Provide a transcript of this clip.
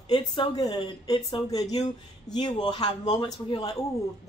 It's so good. It's so good. You will have moments where you're like, oh,